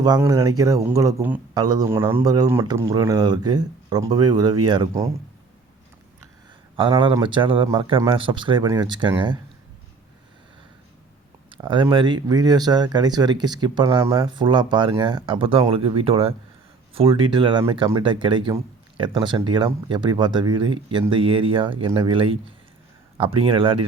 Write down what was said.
வாங்கணும்னு நினைக்கிற உங்களுக்கும் அல்லது உங்கள் நண்பர்கள் மற்றும் உறவினர்களுக்கு ரொம்பவே உதவியாக இருக்கும். அதனால் நம்ம சேனலை மறக்காமல் சப்ஸ்கிரைப் பண்ணி வச்சுக்கோங்க. அதே மாதிரி வீடியோஸை கடைசி வரைக்கும் ஸ்கிப் பண்ணாமல் ஃபுல்லாக பாருங்கள். அப்போ தான் உங்களுக்கு வீட்டோட ஃபுல் டீட்டெயில் எல்லாமே கம்ப்ளீட்டாக கிடைக்கும். எத்தனை சென்ட் இடம், எப்படி பார்த்த வீடு, எந்த ஏரியா, என்ன விலை அப்படிங்கிற எல்லா.